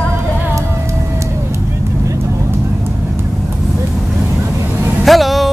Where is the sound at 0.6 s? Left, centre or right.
Right.